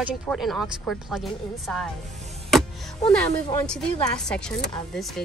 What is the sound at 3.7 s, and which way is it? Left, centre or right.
Speech, centre.